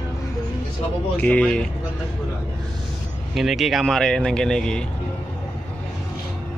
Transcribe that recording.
Iki ngene iki kamare nang kene iki.